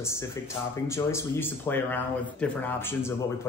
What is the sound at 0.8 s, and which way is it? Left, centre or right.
A man's voice, centre.